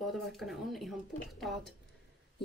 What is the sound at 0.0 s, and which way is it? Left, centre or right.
Speech, centre.